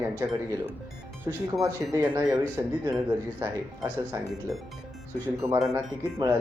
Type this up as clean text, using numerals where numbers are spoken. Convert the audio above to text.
यांच्याकडे गेलो. सुशीलकुमार शिंदे यांना यावेळी संधी देणं गरजेचं आहे असं सांगितलं. सुशीलकुमारांना तिकीट मिळालं.